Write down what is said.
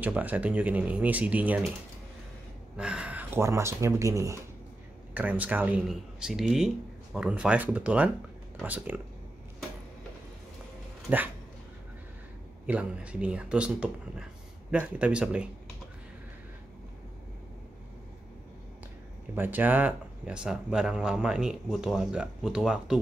Coba saya tunjukin ini CD-nya nih. Nah, keluar masuknya begini. Keren sekali ini. CD Maroon 5 kebetulan, masukin. Dah. Hilang CD-nya. Terus tutup. Nah, udah kita bisa play. Dibaca biasa, barang lama ini butuh waktu.